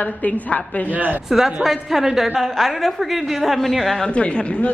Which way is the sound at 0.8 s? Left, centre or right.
Right.